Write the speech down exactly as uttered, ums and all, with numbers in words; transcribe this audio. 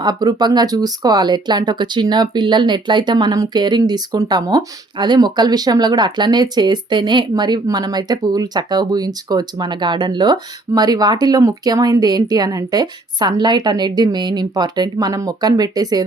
అపురూపంగా చూసుకోవాలి. ఎట్లా అంటే ఒక చిన్న పిల్లల్ని ఎట్లయితే మనం కేరింగ్ తీసుకుంటామో, అదే మొక్కల విషయంలో కూడా అట్లనే చేస్తేనే మరి మనమైతే పువ్వులు చక్కగా పూయించుకోవచ్చు మన గార్డెన్లో. మరి వాటిల్లో ముఖ్యమైనది ఏంటి అనంటే సన్లైట్ అనేది మెయిన్ ఇంపార్టెంట్. మనం మొక్కను పెట్టేసి.